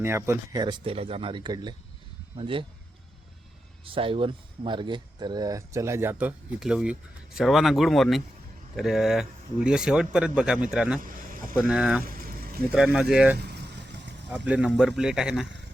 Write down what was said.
आणि आपण ह्या रस्त्याला जाणार इकडले, म्हणजे सायवन मार्गे. तर चला जातो इथलं व्ह्यू. सर्वांना गुड मॉर्निंग. तर व्हिडिओ शेवटपर्यंत बघा मित्रांनो. आपण मित्रांनो, जे आपले नंबर प्लेट आहे ना.